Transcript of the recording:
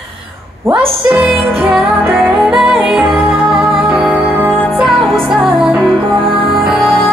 我身骑白马仔走三关。